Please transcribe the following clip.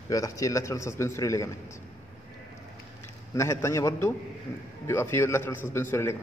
بيبقى تحتيه ال lateral suspensory ligament. الناحية التانية برضو بيبقى فيه ال lateral suspensory ligament.